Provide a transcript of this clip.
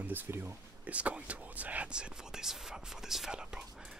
This video is going towards a headset for this fella, bro.